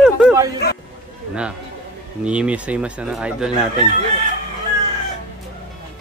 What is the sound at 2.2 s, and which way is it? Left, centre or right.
Speech, centre.